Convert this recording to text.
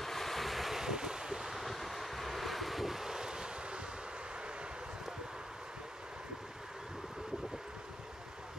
(no speech)